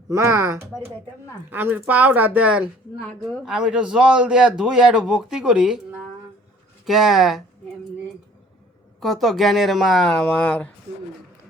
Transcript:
মা, বাড়ি যাইতাম না। আপনি পাউডার দেন। না গো। আমি একটু জল দিয়ে ধুই একটু ভক্তি করি। না। কে? এমনি। কত জ্ঞানের মা আমার। হুম।